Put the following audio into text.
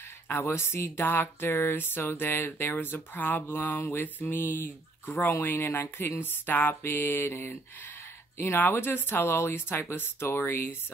I would see doctors so that there was a problem with me growing and I couldn't stop it. And, you know, I would just tell all these type of stories.